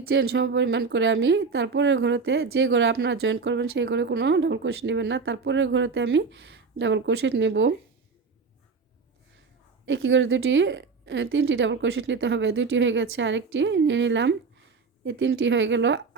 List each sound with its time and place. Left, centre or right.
0.1 s a woman's voice: right
9.8 s a woman's voice: right